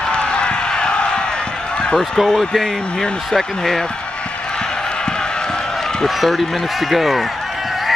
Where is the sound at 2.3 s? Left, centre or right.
Centre.